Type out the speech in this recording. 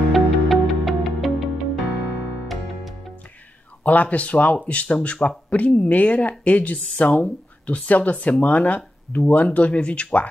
Olá pessoal, estamos com a primeira edição do Céu da Semana do ano 2024.